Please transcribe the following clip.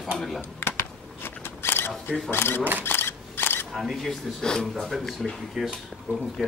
Φανέλα. Αυτή η φανέλα ανήκει στις 75 συλλεκτικές που έχουν φτιαχτεί.